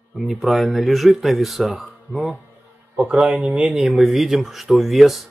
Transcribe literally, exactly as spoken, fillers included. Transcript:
Он неправильно лежит на весах, но, по крайней мере, мы видим, что вес.